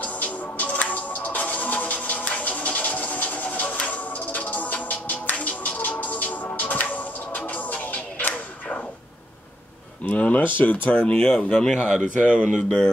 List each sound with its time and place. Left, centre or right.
0.0 s music: left
10.0 s speech: left
11.7 s speech: centre
12.2 s speech: left
12.6 s speech: centre